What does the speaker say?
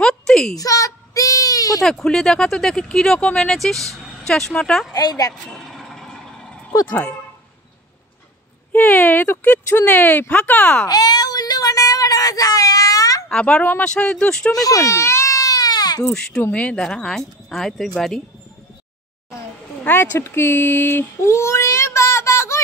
সত্যি? সত্যি। কোথায় খুলে দেখা তো দেখি কি রকম এনেছিস চশমাটা। এই দেখো। কোথায়? এ তো কিচ্ছু নেই, ফাঁকা। এ উল্লু বানায় বানায় যায়। আবারও আমার সাথে দুষ্টুমি করলি? দুষ্টু মেয়ে, দাঁড়া, আয় আয় তুই বাড়ি আয় ছুটকি। ওরে বাবা গো।